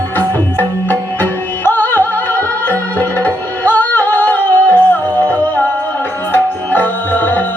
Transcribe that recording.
ಆ, ಆ, ಆ.